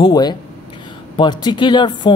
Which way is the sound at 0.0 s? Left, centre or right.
Centre.